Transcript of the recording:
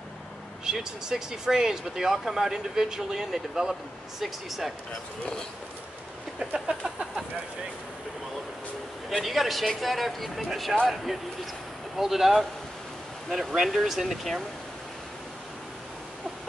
Shoots in 60 frames, but they all come out individually and they develop in 60 seconds. Absolutely. You gotta shake. Pick them all up. Yeah, do you gotta shake that after you make the shot? You just hold it out, and then it renders in the camera.